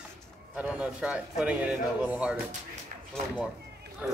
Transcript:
I don't know, try putting it in a little harder. A little more.